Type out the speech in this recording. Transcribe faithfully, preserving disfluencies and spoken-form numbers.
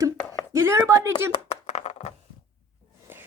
Geliyorum anneciğim.